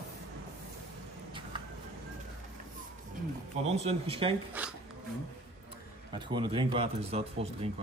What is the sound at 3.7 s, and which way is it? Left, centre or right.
Speech, centre.